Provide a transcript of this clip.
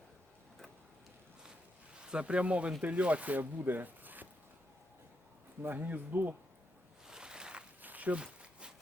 Це пряма вентиляція буде на гніздо, щоб